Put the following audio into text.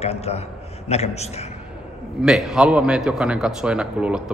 Kääntää näkemystään? Me haluamme, että jokainen katsoo ennakkoluulottomasti.